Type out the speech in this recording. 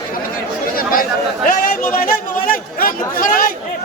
এই মোবাইল, এই মোবাইল।